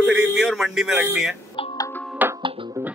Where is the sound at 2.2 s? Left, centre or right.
Right.